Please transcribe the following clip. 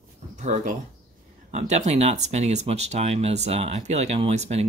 Purrgil. I'm definitely not spending as much time as I feel like I'm only spending